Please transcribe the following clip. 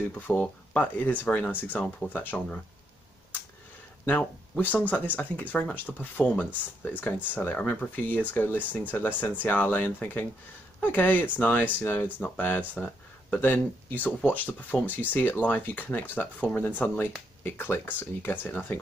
Before, but it is a very nice example of that genre. Now, with songs like this, I think it's very much the performance that is going to sell it. I remember a few years ago listening to L'Essenziale and thinking, okay, it's nice, you know, it's not bad, that. But then you sort of watch the performance, you see it live, you connect to that performer, and then suddenly it clicks and you get it. And I think